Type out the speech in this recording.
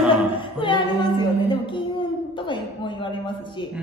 それありますよね。でも金運とかも言われますし。